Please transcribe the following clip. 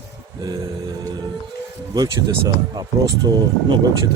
вивчитися, а просто, ну, вивчити.